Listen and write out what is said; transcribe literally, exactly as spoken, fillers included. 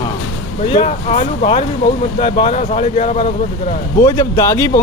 भैया आलू बाहर भी बहुत मिलता है, बारह साढ़े ग्यारह बारह सौ बिक रहा है। वो जब दागी।